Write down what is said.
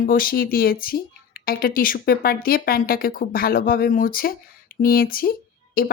বসিয়ে দিয়েছি। একটা টিস্যু পেপার দিয়ে প্যানটাকে খুব ভালোভাবে মুছে নিয়েছি। এবার।